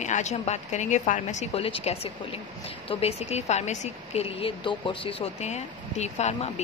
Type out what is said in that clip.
आज हम बात करेंगे फार्मेसी कॉलेज कैसे खोलें। तो बेसिकली फार्मेसी के लिए दो कोर्सेज होते हैं, D pharma, B.